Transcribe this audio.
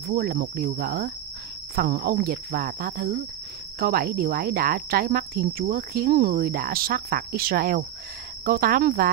Vua là một điều gở, phần ôn dịch và tha thứ. Câu 7, điều ấy đã trái mắt Thiên Chúa khiến người đã sát phạt Israel. Câu 8, và.